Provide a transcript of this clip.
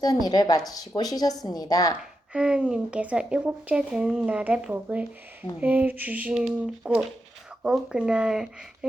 일을 마치시고 쉬셨습니다. 하나님께서 일곱째 되는 날에 복을 주시고 그날을.